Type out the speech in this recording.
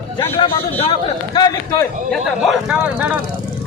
जंगलामधून गावाकडे काय निघतोय याचं मूळ कारण मॅडम.